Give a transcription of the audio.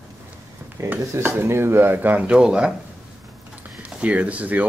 Okay, this is the new gondola here. This is the